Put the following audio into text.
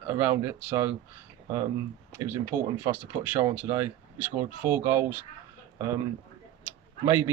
around it. So it was important for us to put a show on today. We scored 4 goals. Maybe.